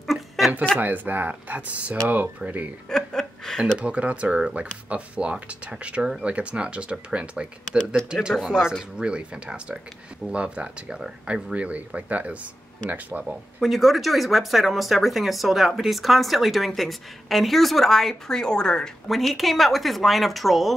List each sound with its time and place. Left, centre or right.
0.0 s a sound: centre
0.7 s speech: right
2.9 s a sound: centre
3.7 s speech: right
7.6 s speech: centre
8.1 s speech: centre
13.2 s speech: centre
19.0 s speech: centre